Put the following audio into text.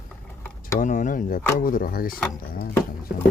전원을 이제 빼보도록 하겠습니다.